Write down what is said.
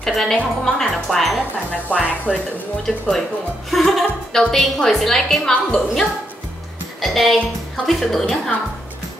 Thật ra đây không có món nào là quà hết, toàn là quà Khôi tự mua cho Khôi không ạ. Đầu tiên Khôi sẽ lấy cái món bự nhất. Ở đây, không biết phải bự nhất không?